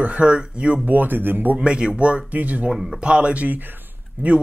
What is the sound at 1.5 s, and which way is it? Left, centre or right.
Speech, right.